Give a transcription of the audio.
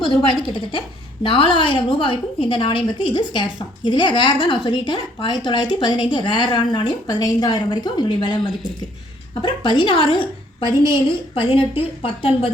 ரூபாய் கிட்டத்தட்ட 4000 ரூபாய் வரைக்கும் இந்த நாணயம் இருக்குது. இது ஸ்கேர்ஸ் தான். இதில் ரேர் தான் நான் சொல்லிட்டேன். 1915 ரேரான நாணயம் 15,000 வரைக்கும் இதனுடைய விலை மதிப்பு இருக்குது. அப்புறம் 16, 17, 18, 19.